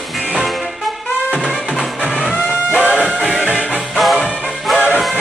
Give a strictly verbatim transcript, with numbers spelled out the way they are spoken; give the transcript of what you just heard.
What a feeling, oh, what a